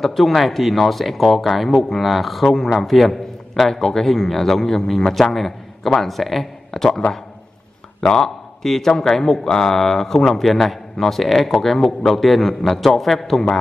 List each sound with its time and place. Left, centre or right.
0.0 s a man's voice: centre
6.7 s speech: centre
8.0 s a man's voice: left